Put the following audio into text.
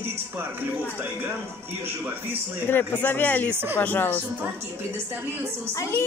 Парк Львов Тайган и живописные. Глеб, позови Алису, пожалуйста. В нашем парке предоставляются услуги.